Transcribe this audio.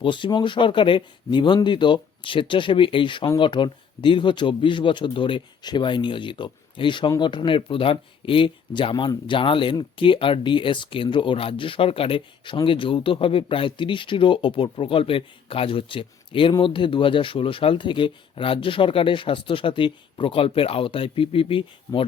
পশ্চিমবঙ্গ সরকারের নিবন্ধিত স্বেচ্ছাসেবী এই সংগঠন দীর্ঘ 24 বছর ধরে সেবায় নিয়োজিত। এই সংগঠনের প্রধান এ জামান জানালেন, কেআরডিএস কেন্দ্র ও রাজ্য সরকারের সঙ্গে যৌথভাবে প্রায় 30টিরও ওপর প্রকল্পের কাজ হচ্ছে। এর মধ্যে 2016 সাল থেকে রাজ্য সরকারের স্বাস্থ্যসাথী প্রকল্পের আওতায় পিপিপি।